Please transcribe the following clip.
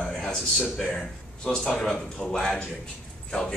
It has to sit there. So let's talk about the pelagic calcareous.